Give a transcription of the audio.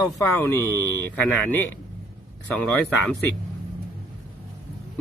เฝ้านี่ขนาดนี้230